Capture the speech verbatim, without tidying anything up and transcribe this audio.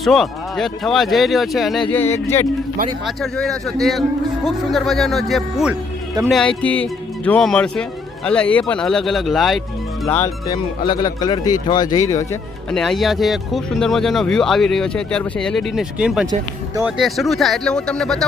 Show જે થવા જઈ રહ્યો છે અને જે એક્ઝેક્ટ મારી પાછળ જોઈ રહ્યા છો તે ખૂબ સુંદર મજાનો જે પુલ તમને અહીંથી જોવા મળશે. એટલે એ પણ અલગ અલગ લાઇટ, લાલ તેમ અલગ અલગ કલરથી થવા જઈ રહ્યો છે અને અહીંયાથી એક ખૂબ સુંદર મજાનો વ્યૂ આવી રહ્યો છે. ત્યાર પછી એલઈડીની સ્ક્રીન પણ છે. તો તે શરૂ થાય એટલે હું તમને બતાવું.